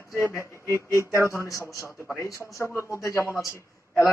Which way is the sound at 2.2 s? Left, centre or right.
Left.